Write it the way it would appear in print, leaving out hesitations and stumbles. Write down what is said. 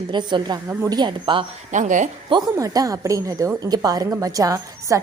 சொல்கிறாங்க, முடியாதுப்பா, நாங்கள் போக மாட்டோம் அப்படின்னதும், இங்கே பாருங்க மச்சான்,